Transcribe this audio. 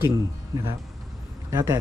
กิ่งนะครับ แล้วแต่